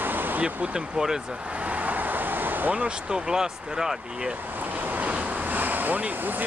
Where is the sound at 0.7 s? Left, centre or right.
Right.